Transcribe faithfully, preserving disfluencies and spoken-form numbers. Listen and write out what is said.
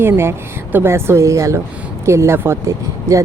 নেয়, তো ব্যাস হয়ে গেল কেল্লা ফতে। যা।